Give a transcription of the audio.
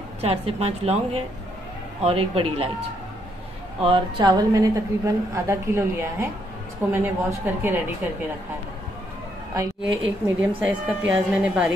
4 से 5 लौंग है और एक बड़ी इलायची। और चावल मैंने तकरीबन आधा किलो लिया है, इसको मैंने वॉश करके रेडी करके रखा है। और ये एक मीडियम साइज़ का प्याज मैंने बारीक।